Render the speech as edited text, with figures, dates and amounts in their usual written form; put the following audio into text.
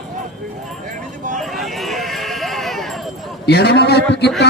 ఎడమవైపు గిత్త.